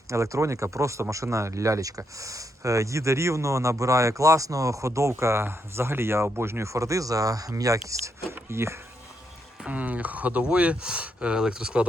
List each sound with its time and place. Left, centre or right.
0.1 s speech: right
7.5 s speech: right
8.3 s speech: right
9.6 s speech: right